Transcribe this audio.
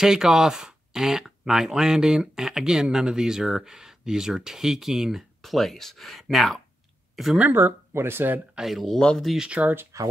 Takeoff, night landing. Again, none of these are taking place. Now, if you remember what I said, I love these charts.